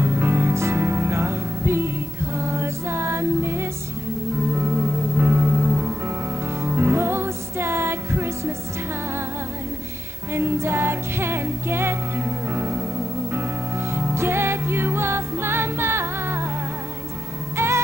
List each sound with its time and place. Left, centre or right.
0.0 s music: right
10.3 s music: right
17.6 s music: right